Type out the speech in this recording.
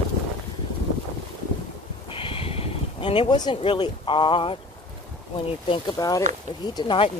And it wasn't really odd when you think about it, but he denied me.